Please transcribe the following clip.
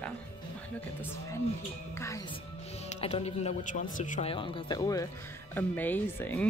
Oh, look at this Fendi, guys. I don't even know which ones to try on because they're all amazing.